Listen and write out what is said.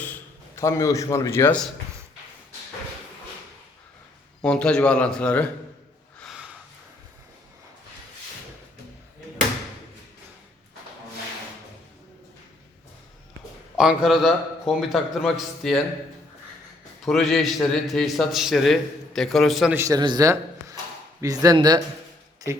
Tam yoğuşmalı bir cihaz. Montaj bağlantıları. Ankara'da kombi taktırmak isteyen proje işleri, tesisat işleri, dekorasyon işlerinizde bizden de.